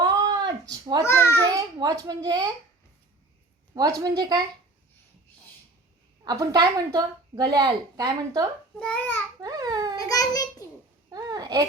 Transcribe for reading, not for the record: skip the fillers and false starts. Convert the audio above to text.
Watch. Watch म्हणजे काय? आपण काय म्हणतो? घड्याळ. काय म्हणतो? हा.